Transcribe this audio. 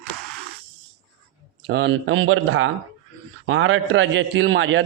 Number 10, Maharashtra राज्यातील माझ्या.